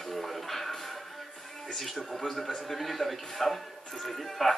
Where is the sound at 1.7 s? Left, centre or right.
Centre.